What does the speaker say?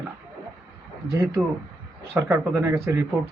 না। যেহেতু সরকার প্রধানের কাছে রিপোর্ট।